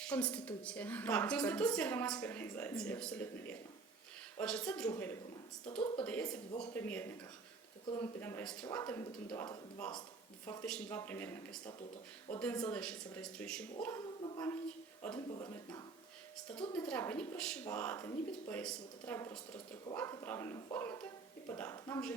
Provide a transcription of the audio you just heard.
Конституція. Так, Конституція громадської організації, абсолютно вірно. Отже, це другий документ. Статут подається в двох примірниках. Тобто, коли ми підемо реєструвати, ми будемо давати фактично два примірники статуту. Один залишиться в реєструючого органу на пам'ять, один повернуть нам. Статут не треба ні прошивати, ні підписувати. Треба просто роздрукувати, правильно оформити і подати. Нам вже